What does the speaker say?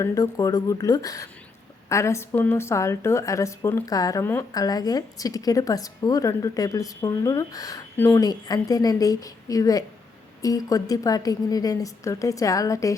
2 కోడిగుడ్లు, అర spoon salt, అర స్పూన్ కారము, అలాగే చిటికెడు పసుపు, 2 టేబుల్ స్పూన్లు నూనె. అంతేనండి. ఇవే ఈ కొద్దిపాటి ఇంగ్రీడియంట్స్ తోటి చాలా టేస్ట్.